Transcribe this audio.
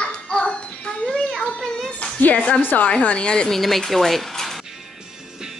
Oh, can we open this? Yes, I'm sorry, honey. I didn't mean to make you wait.